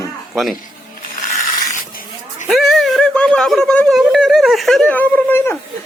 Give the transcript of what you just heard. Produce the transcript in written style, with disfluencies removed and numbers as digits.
పోనీ. అరే బాబు, ఆపరా బాబు, ఆపరా, అరే, అరే, ఆపరా నాయనా.